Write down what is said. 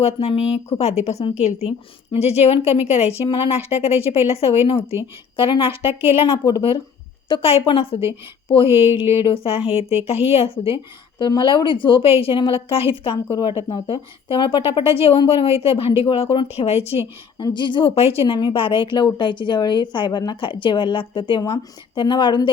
सुरुवात ना मी खूप आधीपासून केली होती. म्हणजे जेवण कमी करायची, मला नाश्ता करायची पहिला सवय नव्हती. कारण नाश्ता केला ना पोटभर, तो काय पण असू दे, पोहे, इडली, डोसा आहे ते काहीही असू दे, तर मला एवढी झोप यायची आणि मला काहीच काम करू वाटत नव्हतं. त्यामुळे पटापटा जेवण बनवायचं, भांडी गोळा करून ठेवायची आणि जी झोपायची ना मी 12-1ला उठायची, ज्यावेळी साहेबांना जेवायला लागतं तेव्हा त्यांना वाढून.